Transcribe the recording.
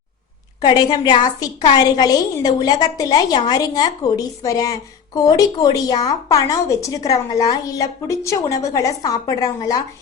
கடகம் ராசிக்காரர்களே, இந்த உலகத்துல யாருங்க கோடீஸ்வரன்? கோடி கோடியா பணம் வச்சிருக்கிறவங்களா, இல்ல பிடிச்ச உணவுகளை சாப்பிட்றவங்களா,